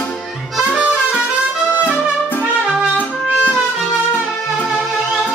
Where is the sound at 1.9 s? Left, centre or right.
Left.